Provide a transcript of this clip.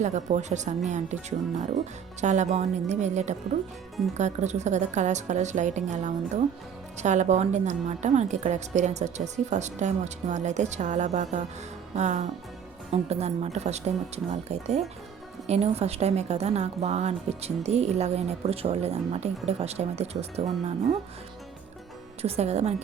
ఇలాగ పోస్టర్స్ అన్నీ అంటించి ఉన్నారు. చాలా బాగుండింది వెళ్ళేటప్పుడు. ఇంకా ఇక్కడ చూసా కదా, colours colours lighting ఎలా ఉందో, చాలా బాగుండింది అనమాట. మనకి ఇక్కడ ఎక్స్పీరియన్స్ వచ్చేసి ఫస్ట్ టైం వచ్చిన వాళ్ళైతే చాలా బాగా ఉంటుందన్నమాట. ఫస్ట్ టైం వచ్చిన వాళ్ళకైతే, నేను ఫస్ట్ టైమే కదా, నాకు బాగా అనిపించింది. ఇలాగ నేను ఎప్పుడు చూడలేదు అనమాట. ఇప్పుడే ఫస్ట్ టైం అయితే చూస్తూ ఉన్నాను. చూసా కదా మనకి.